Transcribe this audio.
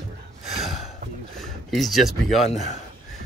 He's just begun.